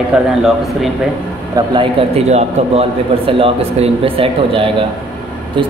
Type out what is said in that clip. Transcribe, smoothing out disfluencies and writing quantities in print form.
कर देना lock screen पे, और अप्लाई करते ही जो आपका वॉलपेपर से लॉक स्क्रीन पे सेट हो जाएगा। तो इस